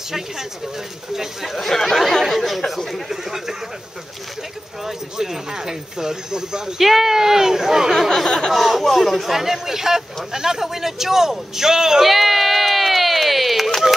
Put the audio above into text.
Shake hands with the gentleman. Take a prize. Came third, it's not a bad. Yay! Oh, well done, And then we have another winner, George. Yay!